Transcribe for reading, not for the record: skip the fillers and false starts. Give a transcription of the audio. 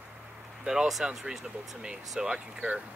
That all sounds reasonable to me, so I concur.